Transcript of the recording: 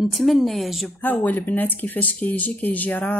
نتمنى يعجبكم. ها هو البنات كيفاش كيجي رائع.